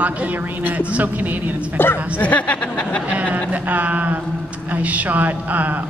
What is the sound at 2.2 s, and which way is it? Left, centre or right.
Speech, left.